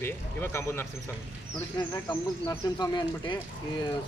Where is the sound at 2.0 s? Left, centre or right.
Centre.